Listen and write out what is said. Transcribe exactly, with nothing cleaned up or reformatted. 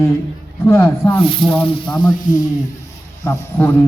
เพื่อสร้างความสามัคคีกับคน